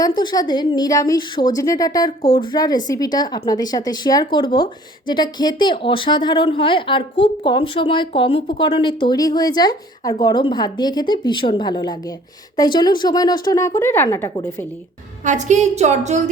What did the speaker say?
দুর্দান্ত স্বাদের নিরামিষ সজনে ডাঁটার কোরড়া রেসিপিটা আপনাদের সাথে শেয়ার করব, যেটা খেতে অসাধারণ হয় আর খুব কম সময় কম উপকরণে তৈরি হয়ে যায় আর গরম ভাত দিয়ে খেতে ভীষণ ভালো লাগে। তাই চলুন সময় নষ্ট না করে রান্নাটা করে ফেলি। আজকে এই চটজলদি।